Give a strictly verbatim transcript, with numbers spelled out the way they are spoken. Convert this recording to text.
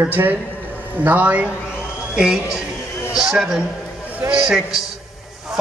Ten, nine, eight, seven, six.